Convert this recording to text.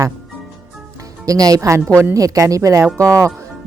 ยังไงผ่านพ้นเหตุการณ์นี้ไปแล้วก็